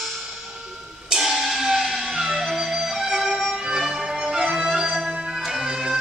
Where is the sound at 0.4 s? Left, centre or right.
Centre.